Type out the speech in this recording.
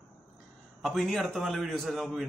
അപ്പൊ ഇനി അടുത്ത നല്ല വീഡിയോസ് നമുക്ക് വീണ്ടും.